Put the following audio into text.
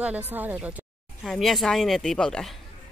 ကလည်းစားတယ်တော့ဟာမြက်စားရင်းနဲ့သေးပေါက်တာ။